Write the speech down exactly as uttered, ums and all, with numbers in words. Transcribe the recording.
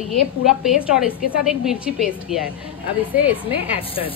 ये पूरा पेस्ट और इसके साथ एक मिर्ची पेस्ट किया है, अब इसे इसमें ऐड कर।